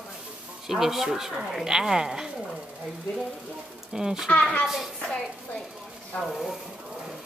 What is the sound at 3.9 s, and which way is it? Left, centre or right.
Speech, centre.